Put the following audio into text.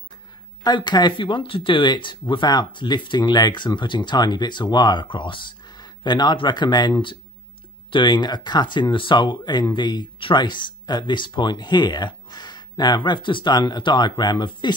Okay, if you want to do it without lifting legs and putting tiny bits of wire across, then I'd recommend doing a cut in the sole in the trace at this point here. Now, Revta's done a diagram of this